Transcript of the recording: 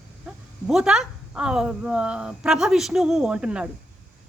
భూత ప్రభ విష్ణువు అంటున్నాడు.